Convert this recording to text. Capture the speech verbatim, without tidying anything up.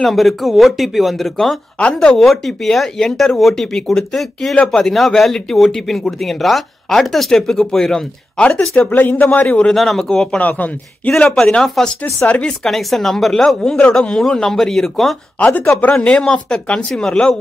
நம்பருக்கு ஓடிபி வந்திருக்கும். அந்த ஓடிபியை என்டர் ஓடிபி கொடுத்து கீழே பார்த்தீங்கன்னா வேலிடிட்டி ஓடிபின்னு கொடுத்தீங்கன்னா அடுத்த ஸ்டெப்புக்கு போயிடும். அடுத்த ஸ்டெப்ல இந்த மாதிரி ஒரு தான் நமக்கு ஓப்பன் ஆகும். இதுல பாத்தீங்கன்னா first service connection நம்பர்ல உங்களோட முழு நம்பர் இருக்கும். அதுக்கப்புறம் name of the கன்சியூமர்ல.